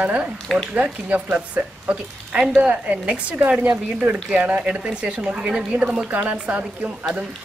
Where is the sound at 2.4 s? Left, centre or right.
Centre.